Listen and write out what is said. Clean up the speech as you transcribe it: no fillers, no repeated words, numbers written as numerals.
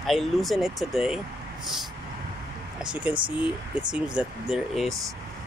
I loosen it today. As you can see, it seems that there is